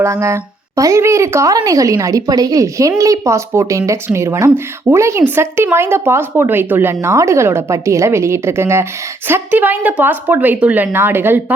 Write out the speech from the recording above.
போலாங்க. பல்வேறு காரணிகளின் அடிப்படையில் Henley passport index நிறுவனம் உலகின் சக்தி வாய்ந்த பாஸ்போர்ட் வைத்துள்ள நாடுகளோட பட்டியலை வெளியிட்டிருக்குங்க. சக்தி வாய்ந்த பாஸ்போர்ட் வைத்துள்ள நாடுகள்.